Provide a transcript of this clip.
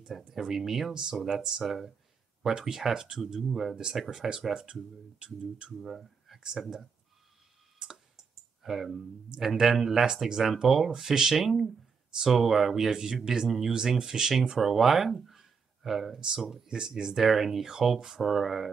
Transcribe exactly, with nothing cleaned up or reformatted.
At every meal. So that's uh, what we have to do, uh, the sacrifice we have to, to do to uh, accept that. Um, and then last example, fishing. So uh, we have been using fishing for a while. Uh, so is, is there any hope for uh,